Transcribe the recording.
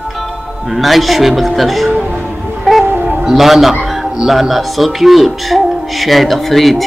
Nice Shoaib Akhtar. Lala, Lala, so cute. Shahid Afridi.